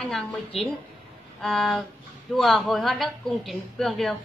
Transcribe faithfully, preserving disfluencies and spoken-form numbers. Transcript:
Hai nghìn mười chín, à, chùa Hội Hoa Đức cùng chính quyền địa.